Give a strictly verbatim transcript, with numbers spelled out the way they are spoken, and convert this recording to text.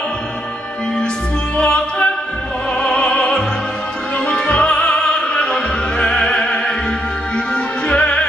Il suo tepor tramutare vorrei in un.